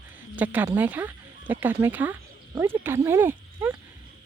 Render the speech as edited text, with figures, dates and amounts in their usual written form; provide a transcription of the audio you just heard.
จะกัดไหมคะ จะกัดไหมคะโอ้ยจะกัดไหมเนี่ยฮะ